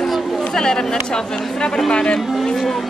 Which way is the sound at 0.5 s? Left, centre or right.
Left.